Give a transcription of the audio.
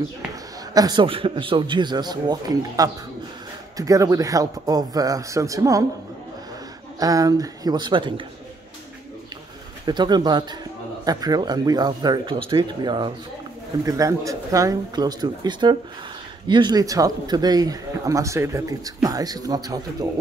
So Jesus walking up together with the help of Saint Simon, and he was sweating. We're talking about April, and we are very close to it. We are in the Lent time, close to Easter. Usually it's hot. Today, I must say that it's nice. It's not hot at all.